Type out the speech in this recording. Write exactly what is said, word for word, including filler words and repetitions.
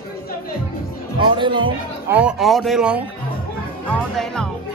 All day long. All, all day long. All day long.